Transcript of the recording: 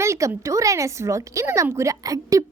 Welcome to Rena's vlog. ഇന്ന് നമുക്കൊരു